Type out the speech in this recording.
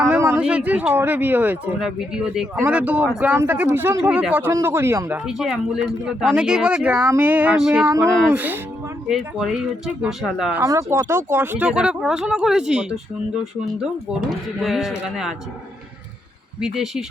গ্রামে মানুষ হয়েছে, শহরে বিয়ে হয়েছে। তোমরা ভিডিও দেখতে আমাদের গ্রামটাকে ভীষণভাবে পছন্দ করি আমরা। এই যে অ্যাম্বুলেন্সগুলো অনেকেই বলে গ্রামে মানুষ, এরপরেই হচ্ছে গোশালা। আমরা কত কষ্ট করে পড়াশোনা করেছি। কত সুন্দর সুন্দর গরু মহিষ এখানে আছে, বিদেশি।